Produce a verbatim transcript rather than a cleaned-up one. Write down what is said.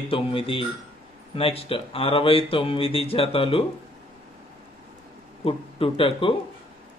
తొమ్మిది. నెక్స్ట్ అరవై తొమ్మిది జతలు కుట్టుటకు.